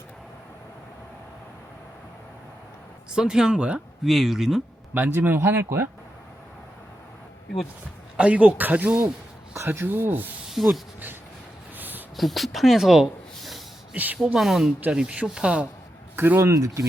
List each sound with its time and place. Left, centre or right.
3.1 s speech: centre
4.9 s speech: right
8.1 s speech: centre
9.7 s speech: right
10.5 s speech: centre
11.8 s a sound: right
12.1 s speech: centre
13.9 s speech: right
14.3 s speech: centre
14.8 s speech: centre
16.1 s speech: right
16.4 s speech: right